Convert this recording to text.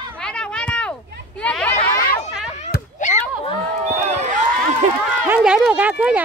Qua đâu, qua đâu. Kia kia Thảo. Không giải được à, cứ.